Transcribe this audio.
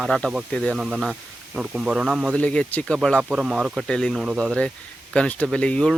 ಮಾರಾಟವಾಗ್ತಿದೆ ಅನ್ನೋದನ್ನು ನೋಡ್ಕೊಂಬರೋಣ. ಮೊದಲಿಗೆ ಚಿಕ್ಕಬಳ್ಳಾಪುರ ಮಾರುಕಟ್ಟೆಯಲ್ಲಿ ನೋಡೋದಾದರೆ ಕನಿಷ್ಠ ಬೆಲೆ.